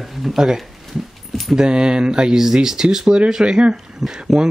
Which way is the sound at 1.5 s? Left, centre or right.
Right.